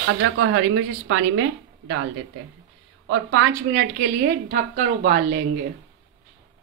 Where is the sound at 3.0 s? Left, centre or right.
Right.